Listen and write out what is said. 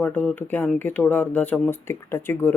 वाटत होतं की आणखी थोडा अर्धा चम्मच तिखटाची गरज.